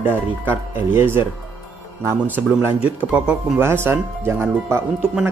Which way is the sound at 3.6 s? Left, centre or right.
Right.